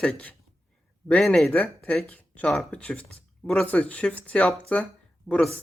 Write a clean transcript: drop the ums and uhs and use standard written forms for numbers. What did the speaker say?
Tek. B neydi? Tek çarpı çift. Burası çift yaptı. Burası